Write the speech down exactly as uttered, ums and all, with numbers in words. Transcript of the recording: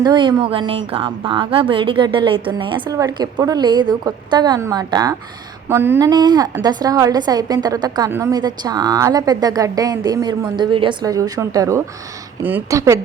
ఏమో కానీ బాగా వేడిగడ్డలు అవుతున్నాయి. అసలు వాడికి ఎప్పుడూ లేదు, కొత్తగా అనమాట. మొన్ననే దసరా హాలిడేస్ అయిపోయిన తర్వాత కన్ను మీద చాలా పెద్ద గడ్డ అయింది. మీరు ముందు వీడియోస్లో చూసి ఉంటారు. ఇంత పెద్ద.